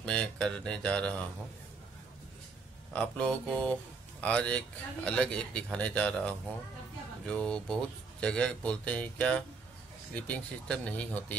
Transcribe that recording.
मैं करने जा रहा हूँ। आप लोगों को आज एक अलग एक दिखाने जा रहा हूँ, जो बहुत जगह बोलते हैं क्या स्लीपिंग सिस्टम नहीं होती।